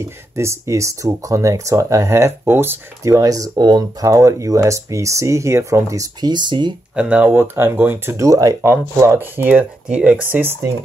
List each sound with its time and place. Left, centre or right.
0.0 s speech: right
3.0 s speech: right
4.1 s speech: right
6.2 s speech: right
7.0 s speech: centre
7.3 s speech: right
8.3 s speech: right
9.2 s speech: right
9.8 s speech: centre
10.2 s speech: right